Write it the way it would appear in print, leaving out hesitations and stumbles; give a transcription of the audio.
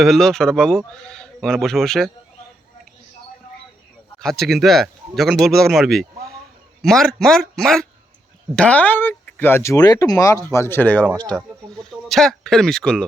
ফেললো সৌরভবাবু ওখানে বসে বসে খাচ্ছে কিন্তু। হ্যাঁ, যখন বলবো তখন মারবি। মার মার মার, ধার জোরে একটু মার। মাছ ছেড়ে গেল মাছটা। ছ্যা, ফের মিস করলো।